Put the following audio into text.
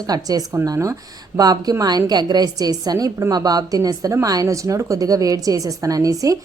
Cut చేసుకున్నాను. బాబుకి మా ఆయనకి ఎగ్ రైస్ చేస్తాను. ఇప్పుడు మా బాబు తినేస్తాడు, మా ఆయన వచ్చినప్పుడు కొద్దిగా వేడి చేసేస్తాను అనేసి.